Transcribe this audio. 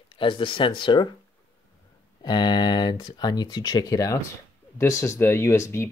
as the sensor, and I need to check it out. This is the USB.